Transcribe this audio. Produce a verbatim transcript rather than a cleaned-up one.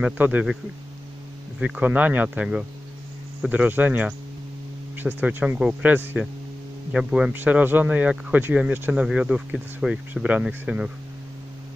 Metody wy- wykonania tego, wdrożenia przez tą ciągłą presję. Ja byłem przerażony, jak chodziłem jeszcze na wywiadówki do swoich przybranych synów.